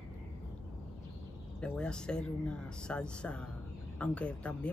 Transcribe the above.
Le voy a hacer una salsa, aunque también.